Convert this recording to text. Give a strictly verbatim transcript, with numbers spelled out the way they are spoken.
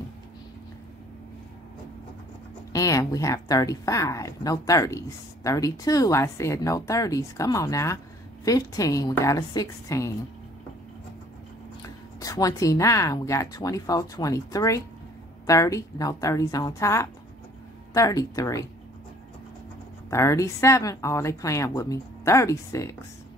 And we have thirty-five, no thirties. thirty-two, I said no thirties. Come on now. fifteen, we got a sixteen. twenty-nine, we got twenty-four, twenty-three. thirty, no thirties on top. thirty-three. thirty-seven, oh, they playing with me. thirty-six.